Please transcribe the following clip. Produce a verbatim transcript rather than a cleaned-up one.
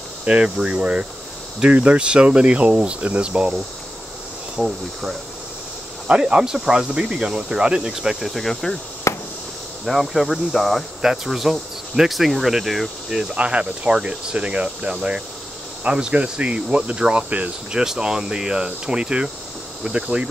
Everywhere. Dude, there's so many holes in this bottle. Holy crap. I didn't, I'm surprised the B B gun went through. I didn't expect it to go through. Now I'm covered in dye. That's results. Next thing we're gonna do is I have a target sitting up down there. I was gonna see what the drop is just on the, uh, twenty-two with the Colibri.